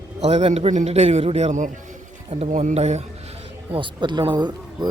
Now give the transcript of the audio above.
അതായത് എൻ്റെ പെണ്ണിൻ്റെ ഡെലിവറി കൂടിയായിരുന്നു. എൻ്റെ മോനുണ്ടായ ഹോസ്പിറ്റലാണത്.